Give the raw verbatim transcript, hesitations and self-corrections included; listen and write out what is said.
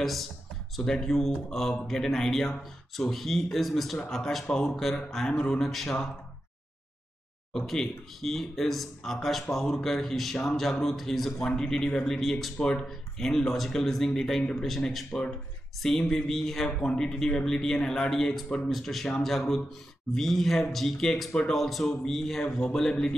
So that you uh, get an idea. So he is Mister Akash Pahurkar. I am Ronak Shah. Okay, he is Akash Pahurkar. He is Shyam Jagrut. He is a quantitative ability expert and logical reasoning data interpretation expert. Same way we have quantitative ability and L R D A expert, Mister Shyam Jagrut. We have G K expert also. We have verbal ability.